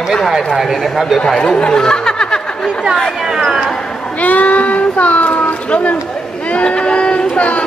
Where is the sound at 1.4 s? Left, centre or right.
Left.